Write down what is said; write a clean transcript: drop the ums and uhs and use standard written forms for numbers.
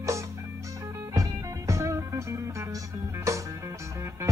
(no speech)